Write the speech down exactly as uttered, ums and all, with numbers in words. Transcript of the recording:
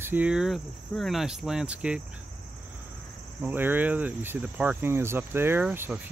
Here, very nice landscape little area that you see the parking is up there. So if